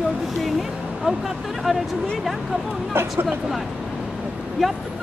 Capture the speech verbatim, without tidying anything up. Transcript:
Gördüklerini avukatları aracılığıyla kamuoyuna açıkladılar. Yaptıkları